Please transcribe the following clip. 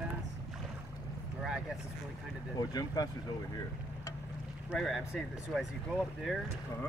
Pass? Or I guess it's really kind of the... Well, Jim Pass is over here. Right. I'm saying that so as you go up there,